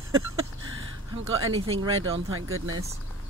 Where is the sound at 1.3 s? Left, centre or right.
Right.